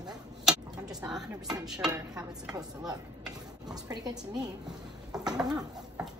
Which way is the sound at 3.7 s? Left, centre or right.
Centre.